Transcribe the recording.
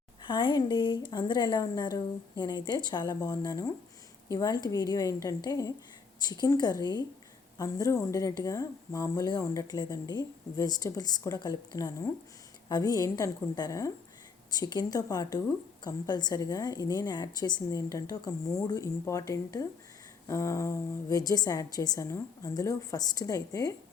Hi అండి, అందరూ ఎలా ఉన్నారు? నేనైతే చాలా బాగున్నాను. ఇవాళ వీడియో ఏంటంటే చికెన్ కర్రీ అందరూ వండినట్టుగా మామూలుగా ఉండట్లేదండి. వెజిటబుల్స్ కూడా కలుపుతున్నాను. అవి ఏంటనుకుంటారా? చికెన్తో పాటు కంపల్సరిగా నేను యాడ్ చేసింది ఏంటంటే ఒక 3 important veggies add చేశాను. అందులో ఫస్ట్ది అయితే